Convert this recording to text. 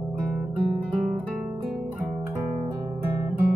(no speech)